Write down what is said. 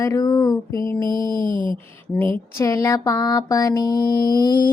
రూపిణి నిశ్చల పాపని.